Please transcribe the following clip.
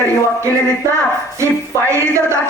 युवा केलेलीत ना, ती पायरी जर.